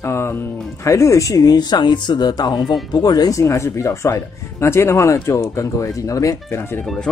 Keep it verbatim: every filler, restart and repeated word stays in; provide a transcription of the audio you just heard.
嗯，还略逊于上一次的大黄蜂，不过人形还是比较帅的。那今天的话呢，就跟各位进行到这边，非常谢谢各位的收。